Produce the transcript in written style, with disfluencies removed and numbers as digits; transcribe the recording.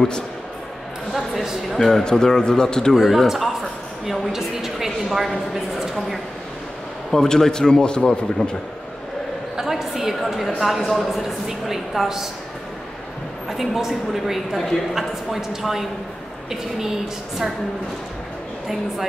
And that's it, you know. Yeah, so there's a lot to do here, yeah. A lot to offer. You know, we just need to create the environment for businesses to come here. What would you like to do most of all for the country? I'd like to see a country that values all of its citizens equally, that I think most people would agree that at this point in time, if you need certain things like